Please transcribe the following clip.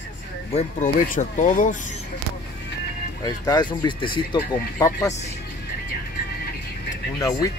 Buen provecho a todos. Ahí está, es un bistecito con papas, una agüita.